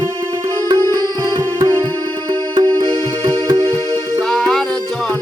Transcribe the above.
যার।